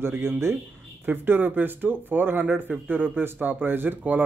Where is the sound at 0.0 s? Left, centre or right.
Right.